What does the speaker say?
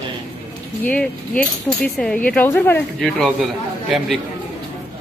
ये to piece है, ये ट्राउज़र वाला है? ये ट्राउज़र है, कैमरिक।